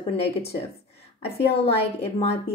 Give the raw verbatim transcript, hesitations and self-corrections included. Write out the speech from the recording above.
Negative. I feel like it might be.